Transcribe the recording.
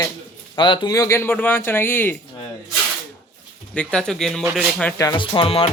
দাদা তুমিও gain board বানাচ্ছ নাকি? হ্যাঁ। দেখতে পাচ্ছ গেন বোর্ডের এখানে ট্রান্সফরমার।